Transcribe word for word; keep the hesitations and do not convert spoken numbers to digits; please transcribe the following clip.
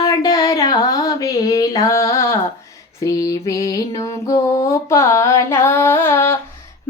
Shri Venugopala.